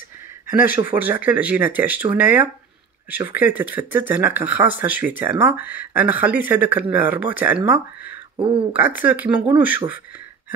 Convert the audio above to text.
هنا شوفوا رجعت للعجينه تاعي، شفتوا هنايا شوف كي تتفتت. هنا كان خاصها شوية تاع ماء، أنا خليت هذاك الربع تاع الماء وقعدت كيما نقولوا نشوف.